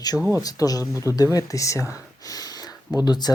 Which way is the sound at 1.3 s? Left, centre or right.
Left.